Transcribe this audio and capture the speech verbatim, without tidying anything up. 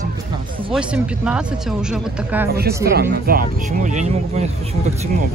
восемь пятнадцать, а уже вот такая вот Вообще странно, да. Почему? Я не могу понять, почему так темно.